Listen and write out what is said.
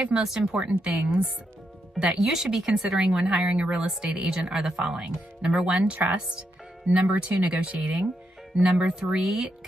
Most important things that you should be considering when hiring a real estate agent are the following. Number one, trust. Number two, negotiating. Number three,